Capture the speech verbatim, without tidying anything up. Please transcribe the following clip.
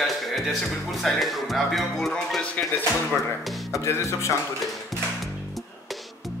Catch करेगा। जैसे बिल्कुल साइलेंट रूम है, अभी मैं बोल रहा हूँ तो इसके डेसिबल बढ़ रहे हैं, अब जैसे सब शांत हो जाएंगे।